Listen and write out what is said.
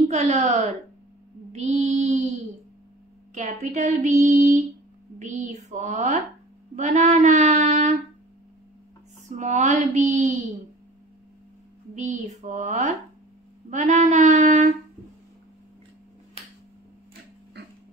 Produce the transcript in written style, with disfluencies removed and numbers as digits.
Color. B, capital B, B for banana. Small b, B for banana.